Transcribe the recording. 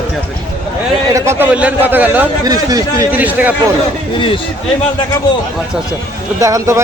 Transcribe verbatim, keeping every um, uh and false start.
এটা কত বললেন, কত গেল? তিরিশ, তিরিশ, তিরিশ। তিরিশ টাকা পন। তিরিশ। আচ্ছা আচ্ছা, দেখান তো ভাই।